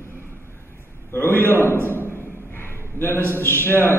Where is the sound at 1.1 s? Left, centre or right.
Left.